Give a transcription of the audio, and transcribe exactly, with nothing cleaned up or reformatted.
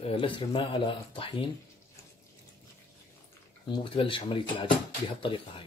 لتر الماء على الطحين وبتبلش عملية العجن بهالطريقة هاي.